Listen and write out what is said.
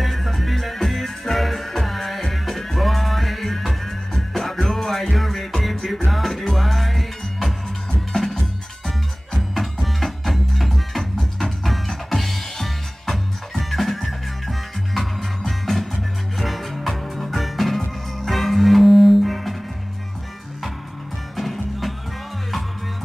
Sense of feeling this sunshine, boy. Pablo, are you ready for blonde wine?